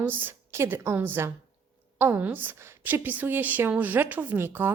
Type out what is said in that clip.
Kiedy onze. Onze przypisuje się rzeczownikom.